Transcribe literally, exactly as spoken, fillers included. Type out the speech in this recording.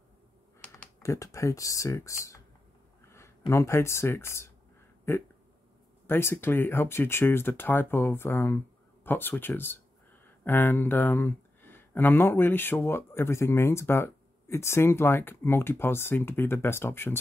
Get to page six, and on page six, it basically helps you choose the type of um, pot switches. And, um, and I'm not really sure what everything means, but it seemed like multi-pos seemed to be the best option.